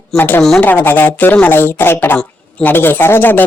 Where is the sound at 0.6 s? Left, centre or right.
Left.